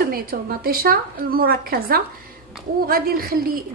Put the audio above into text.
Tomato مطيشه المركزة، وغادي نخلي.